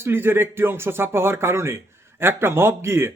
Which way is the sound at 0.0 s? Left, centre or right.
Right.